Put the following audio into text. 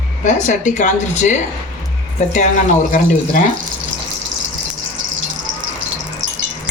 இப்போ சட்டி காஞ்சிருச்சு. இப்போ தேங்காய் எண்ணெய் ஒரு கரண்டி ஊற்றுறேன்.